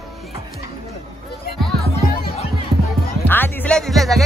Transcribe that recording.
हा, दिसले दिसले सगळे.